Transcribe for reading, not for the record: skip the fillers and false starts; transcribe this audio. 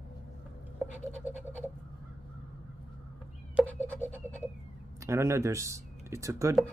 I don't know, it's a good